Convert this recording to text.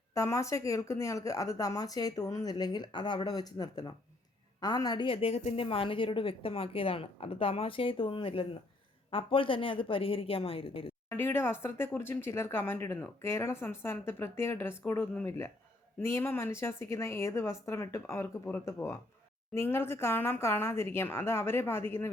തമാശ കേൾക്കുന്നയാൾക്ക് അത് തമാശയായി തോന്നുന്നില്ലെങ്കിൽ അത് അവിടെ വച്ച് നിർത്തണം. ആ നടി അദ്ദേഹത്തിന്റെ മാനേജരോട് വ്യക്തമാക്കിയതാണ് അത് തമാശയായി തോന്നുന്നില്ലെന്ന്. അപ്പോൾ തന്നെ അത് പരിഹരിക്കാമായിരുന്നു. നടിയുടെ വസ്ത്രത്തെക്കുറിച്ചും ചിലർ കമന്റിടുന്നു. കേരള സംസ്ഥാനത്ത് പ്രത്യേക ഡ്രസ് കോഡൊന്നുമില്ല. നിയമം അനുശാസിക്കുന്ന ഏത് വസ്ത്രമിട്ടും അവർക്ക് പുറത്തു പോവാം. നിങ്ങൾക്ക് കാണാം, കാണാതിരിക്കാം, അത് അവരെ ബാധിക്കുന്ന.